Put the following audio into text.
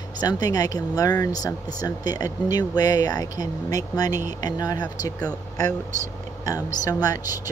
Something I can learn, something, a new way I can make money and not have to go out so much.